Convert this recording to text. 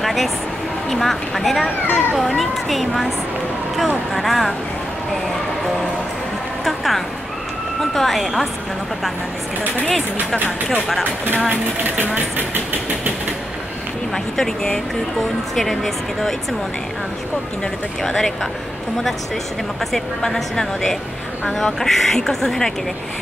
です。今、羽田空港に来ています。今日から、3日間、本当は、合わせて7日間なんですけど、とりあえず3日間、今日から沖縄に行きます。今一人で空港に来てるんですけど、いつもね、飛行機に乗るときは誰か友達と一緒で任せっぱなしなので、わからないことだらけで。